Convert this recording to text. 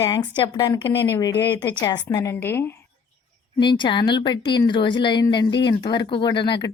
Thanks చెప్పడానికి నేను ఈ వీడియో అయితే చేస్తున్నానండి. నేను ఛానల్ పెట్టి ఇన్ని రోజులు అయిందండి, ఇంతవరకు కూడా నాకు.